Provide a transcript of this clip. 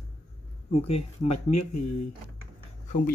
Ok, mạch miếc thì không bị.